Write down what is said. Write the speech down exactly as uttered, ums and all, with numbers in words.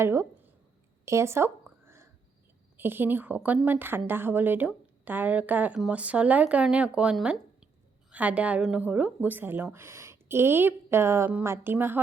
আৰু এয়া চাওক, এইখিনি অকণমান ঠাণ্ডা হ'বলৈ দিওঁ। তাৰ মছলাৰ কাৰণে অকণমান আদা আৰু নহৰু গুচাই লওঁ। এই মাটিমাহৰ।